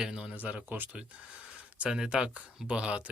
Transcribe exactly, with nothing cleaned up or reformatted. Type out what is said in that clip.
Вони зараз коштують. Це не так багато.